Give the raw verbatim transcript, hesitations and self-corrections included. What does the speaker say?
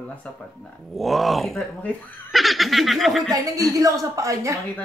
Sapat na. Wow! Makita, makita, Nagigil ako tayo. Nagigil ako sa paa niya. Makita.